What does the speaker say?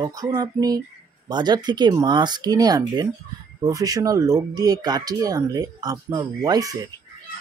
যখন আপনি বাজার থেকে মাছ কিনে আনবেন, প্রফেশনাল লোক দিয়ে কাটিয়ে আনলে আপনার ওয়াইফের।